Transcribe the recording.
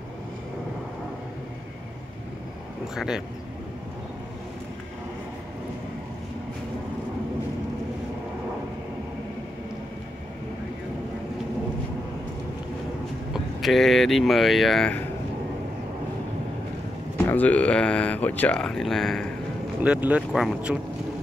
Cũng khá đẹp. Ok, đi mời tham dự hội chợ nên là lướt lướt qua một chút.